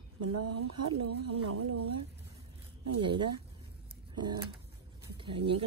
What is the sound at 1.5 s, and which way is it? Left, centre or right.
Speech, right.